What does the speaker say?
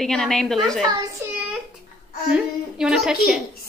Are you gonna name the lizard? Hmm? You wanna touch it?